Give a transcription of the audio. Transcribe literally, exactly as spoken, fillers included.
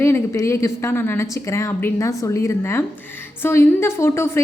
எனக்கு பெரிய கிஃப்டாக நான் நினச்சிக்கிறேன் அப்படின்னு தான் சொல்லியிருந்தேன். ஸோ இந்த ஃபோட்டோ ஃப்ரேம்.